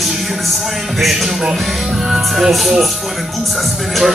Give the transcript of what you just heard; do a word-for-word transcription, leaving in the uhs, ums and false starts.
She hear the slang, then she know the Bench up. name. Four, four. For the goose, I spin it.